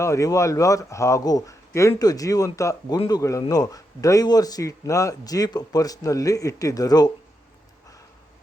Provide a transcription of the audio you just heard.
Revolver ಹಾಗೂ 8 ಜೀವಂತ ಗುಂಡುಗಳನ್ನು ಡ್ರೈವರ್ ಸೀಟ್ನ ಜೀಪ್ ಪರ್ಸ್ನಲ್ಲಿ ಇಟ್ಟಿದ್ದರು.